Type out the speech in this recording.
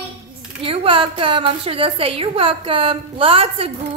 You're welcome. I'm sure they'll say you're welcome. Lots of